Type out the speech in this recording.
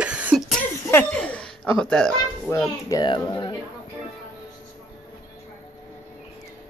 I hope that will get a lot.